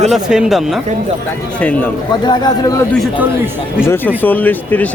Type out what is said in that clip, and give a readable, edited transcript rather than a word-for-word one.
এগুলো সেম দাম না? সেম দাম। কদিন আগে আসলে এগুলো 240। 240 30।